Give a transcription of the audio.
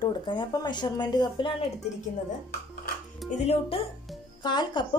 കൊടുക്കാം. ഞാൻ ഇപ്പം മെഷർമെൻറ്റ് കപ്പിലാണ് എടുത്തിരിക്കുന്നത്. ഇതിലോട്ട് 1/4 കപ്പ്.